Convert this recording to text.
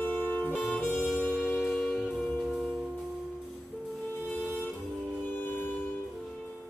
(no speech)